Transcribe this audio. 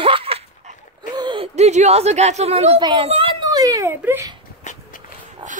Dude, you also got some on the pants. Bre.